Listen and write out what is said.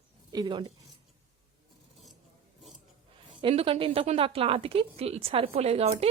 ఇదిగోండి, ఎందుకంటే ఇంతకుముందు ఆ క్లాత్కి సరిపోలేదు కాబట్టి.